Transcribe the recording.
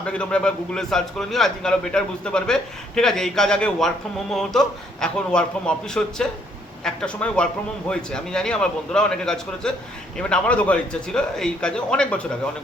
বাকি তোমরা এবার গুগলে সার্চ করে নিও, I think আরও বেটার বুঝতে পারবে, ঠিক আছে। এই কাজ আগে work from home হতো, এখন work from office হচ্ছে। একটা সময় work from home হয়েছে, আমি জানি আমার বন্ধুরা অনেকে কাজ করেছে, এবার আমারও ঢোকার ইচ্ছা ছিল এই কাজে অনেক বছর আগে, অনেক।